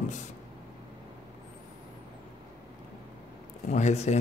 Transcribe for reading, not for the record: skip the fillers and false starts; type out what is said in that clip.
Uma recém.